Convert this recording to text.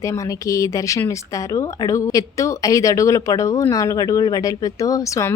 మనకి దర్శనమిస్తారు. అడుగు ఎత్తు 5 అడుగుల పొడవు, 4 అడుగుల వెడల్పుతో స్వామి.